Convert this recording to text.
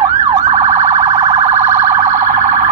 (no speech)